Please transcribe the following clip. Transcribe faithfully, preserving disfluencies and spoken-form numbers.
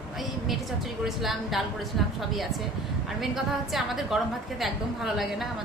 ওই মেটে চচ্চড়ি করেছিলাম, ডাল করেছিলাম, সবই আছে। আর মেন কথা হচ্ছে আমাদের গরম ভাত খেতে একদম ভালো লাগে না।